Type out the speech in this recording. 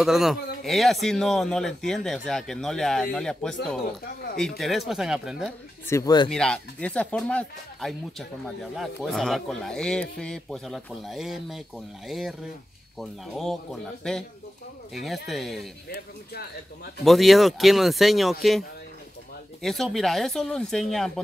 Otra no. Ella sí no le entiende, o sea, que no le ha puesto interés pues en aprender. Sí, pues. Mira, de esa forma hay muchas formas de hablar. Puedes hablar con la F, puedes hablar con la M, con la R, con la O, con la P. En este... ¿Vos y eso quién lo enseña o qué? Eso, mira, eso lo enseñan.